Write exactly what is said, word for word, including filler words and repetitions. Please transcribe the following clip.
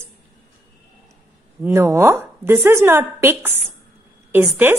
No, this is not pigs. Is this?